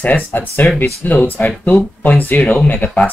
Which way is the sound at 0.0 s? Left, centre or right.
Left.